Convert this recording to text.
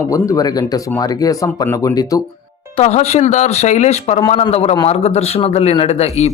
1:30 ಗಂಟೆ ಸುಮಾರಿಗೆ ಸಂಪನ್ನಗೊಂಡಿತು. ತಹಶೀಲ್ದಾರ್ ಶೈಲೇಶ್ ಪರಮಾನಂದ್ ಅವರ ಮಾರ್ಗದರ್ಶನದಲ್ಲಿ ನಡೆದ ಈ